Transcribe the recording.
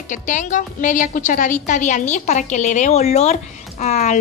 Que tengo media cucharadita de anís para que le dé olor a